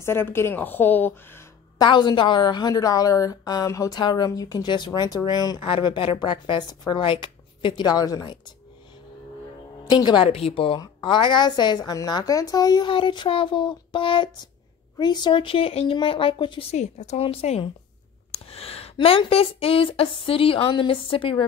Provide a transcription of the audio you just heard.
Instead of getting a whole $1,000, $100 hotel room, you can just rent a room out of a bed and breakfast for like $50 a night. Think about it, people. All I gotta say is I'm not gonna tell you how to travel, but research it and you might like what you see. That's all I'm saying. Memphis is a city on the Mississippi River.